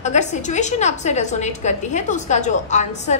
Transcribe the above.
अगर सिचुएशन आपसे रेजोनेट करती है तो उसका जो आंसर